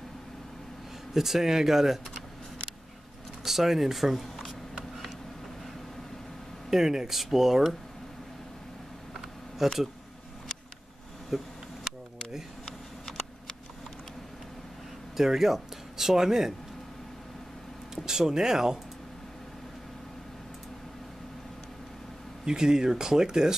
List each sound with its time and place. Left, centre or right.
1.1 s speech: centre
3.4 s a sound: centre
6.7 s speech: centre
9.6 s speech: centre
11.2 s a sound: centre
12.6 s a sound: centre
15.1 s speech: centre
17.9 s speech: centre
22.4 s speech: centre